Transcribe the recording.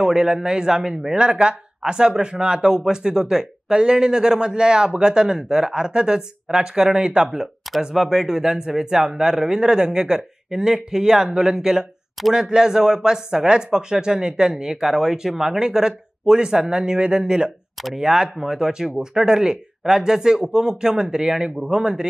वडिलांनाही जामीन मिळणार का असा प्रश्न आता उपस्थित होतोय. कल्याणीनगरमधल्या या अपघातानंतर अर्थातच राजकारणही तापलं. कसबा पेठ विधानसभेचे आमदार रवींद्र धंगेकर यांनी ठिय्या आंदोलन केलं. पुण्यातल्या जवळपास सगळ्याच पक्षाच्या नेत्यांनी कारवाईची मागणी करत पोलिसांना निवेदन दिलं. पण यात महत्त्वाची गोष्ट ठरली राज्याचे उपमुख्यमंत्री आणि गृहमंत्री.